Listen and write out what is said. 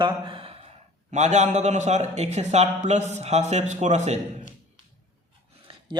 माझ्या अंदाजानुसार 160+ हा सेफ स्कोर असेल.